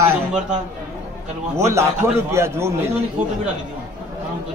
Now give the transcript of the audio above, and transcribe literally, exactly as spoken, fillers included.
Number था कल वो लाखों रुपया जो मिले। फोटो भी डाली थी।